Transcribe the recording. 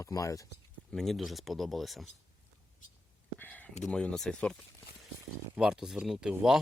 Мають. Мені дуже сподобалося. Думаю, на цей сорт варто звернути увагу.